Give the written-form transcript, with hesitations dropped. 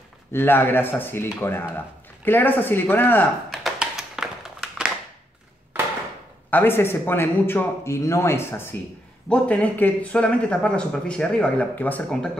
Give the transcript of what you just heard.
La grasa siliconada. Que la grasa siliconada a veces se pone mucho y no es así. Vos tenés que solamente tapar la superficie de arriba, que va a hacer contacto.